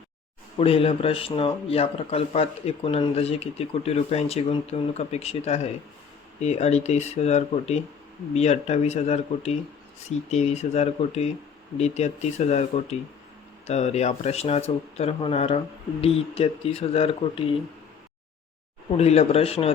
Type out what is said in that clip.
पुढील प्रश्न, या प्रकल्पात एकूण अंदाजे किती कोटी रुपयांची गुंतवणूक अपेक्षित आहे? ए 38,000 कोटी, बी 28,000 कोटी, सी 23,000 कोटी, डी 33,000 कोटी. तर या प्रश्नाचं उत्तर होणार डी 33,000 कोटी. पुढील प्रश्न.